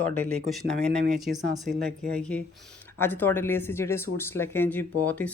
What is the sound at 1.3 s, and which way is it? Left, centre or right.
Speech, right.